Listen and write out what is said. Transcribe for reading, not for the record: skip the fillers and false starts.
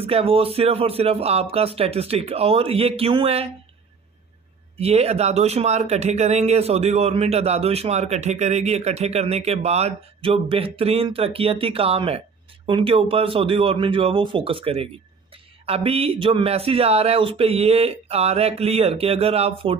का वो सिर्फ और सिर्फ आपका स्टैटिस्टिक। और ये क्यों है, ये अदादोशुमार इकट्ठे करेंगे, सऊदी गवर्नमेंट अदादोशुमार इकट्ठे करेगी। इकट्ठे करने के बाद जो बेहतरीन तरक्कियाती काम है उनके ऊपर सऊदी गवर्नमेंट जो है वो फोकस करेगी। अभी जो मैसेज आ रहा है उस पर ये आ रहा है क्लियर कि अगर आप